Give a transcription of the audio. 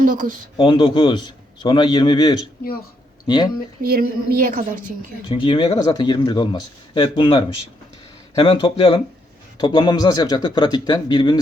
19. 19. Sonra 21. Yok. Niye? 20'ye kadar çünkü. Çünkü 20'ye kadar zaten 21'de olmaz. Evet, bunlarmış. Hemen toplayalım. Toplamamızı nasıl yapacaktık? Pratikten birbirini